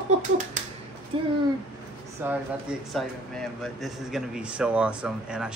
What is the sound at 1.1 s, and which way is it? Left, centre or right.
Speech, centre.